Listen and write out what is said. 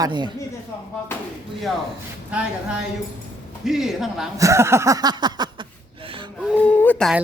นี่ มีแต่สองพ่อตุ้ยผู้เดียวทายกับทายอยู่พี่ทั้งหลัง อู้ตาย